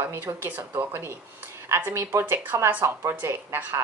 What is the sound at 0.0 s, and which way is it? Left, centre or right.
A woman's voice, right.